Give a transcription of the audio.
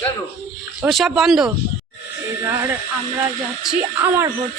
ও সব বন্ধ। এবার আমরা যাচ্ছি আমার ভোট।